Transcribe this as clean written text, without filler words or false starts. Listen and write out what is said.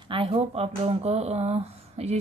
I hope आप लोगों को ये।